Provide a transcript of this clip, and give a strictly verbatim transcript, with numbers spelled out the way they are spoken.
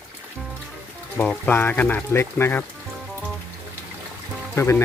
บ่อปลาขนาดเล็กนะครับ เพื่อเป็น